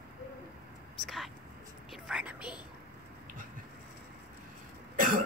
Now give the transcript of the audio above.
Scott, in front of me.